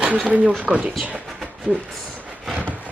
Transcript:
Żeby nie uszkodzić nic.